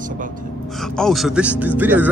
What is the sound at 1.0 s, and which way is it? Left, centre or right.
Speech, centre.